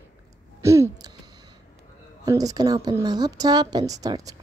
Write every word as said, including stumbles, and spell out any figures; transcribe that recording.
I'm just gonna open my laptop and start.